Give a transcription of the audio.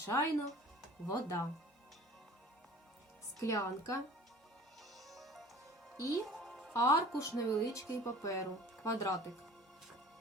Звичайно, вода, склянка і аркуш невеличкий паперу, квадратик.